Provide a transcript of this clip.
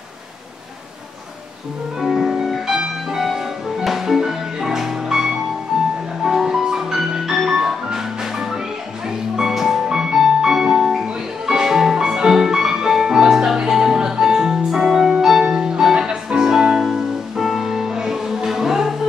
バスタブ入れてもらってる。田中スペシャル。